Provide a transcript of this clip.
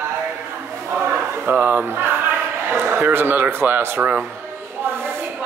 Here's another classroom.